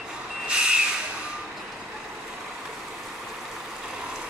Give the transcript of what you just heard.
(no speech)